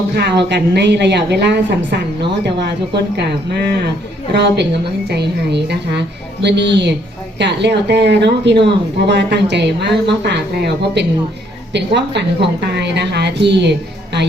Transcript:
ข่าวกันในระยะเวลาสั้นๆเนาะแต่ว่าทุกคนกลับมารอเป็นกำลังใจให้นะคะเมื่อนี้กะแล้วแต่เนาะพี่น้องเพราะว่าตั้งใจมาฝากแล้ว เพราะเป็นความฝันของตายนะคะที่